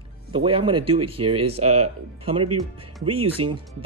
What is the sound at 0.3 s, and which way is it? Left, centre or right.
Speech, centre.